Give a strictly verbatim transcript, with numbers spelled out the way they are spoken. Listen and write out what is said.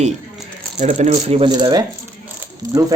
ಎರಡು ಪೆನ್ನುಗಳು ಫ್ರೀ ಬಂದಿದ್ದಾವೆ. ಬ್ಲೂ.